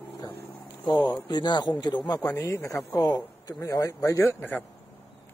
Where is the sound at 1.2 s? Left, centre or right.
Left.